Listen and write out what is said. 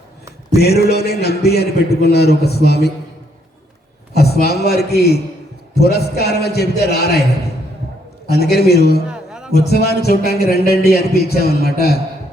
పేరులోనే నంబి అని పెట్టుకున్నారు ఒక స్వామి. ఆ స్వామివారికి పురస్కారం అని చెబితే రారాయన. అందుకని మీరు ఉత్సవాన్ని చూడటానికి రండి అని పిలిచామన్నమాట.